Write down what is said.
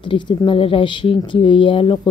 Dhigtid male raashinkii oo yaalo.